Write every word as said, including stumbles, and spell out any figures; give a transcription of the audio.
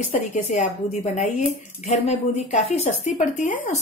इस तरीके से आप बूंदी बनाइए। घर में बूंदी काफी सस्ती पड़ती है।